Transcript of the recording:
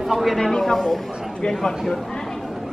เขาเวียนในนี้ครับผมเวียนก่อนหยุด